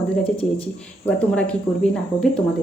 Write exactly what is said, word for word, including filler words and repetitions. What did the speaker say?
কাছে চেয়েছি। এবার তোমরা কী করবে না করবে তোমাদের।